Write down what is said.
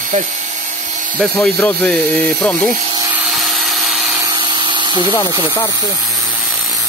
Bez, moi drodzy, prądu. Używamy sobie tarczy.